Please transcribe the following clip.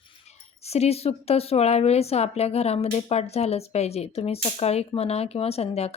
श्रीसूक्त 16 वेळेस आपल्या घरामध्ये पाठ झालंच पाहिजे. तुम्ही सकाळी म्हणा किंवा संध्याकाळी.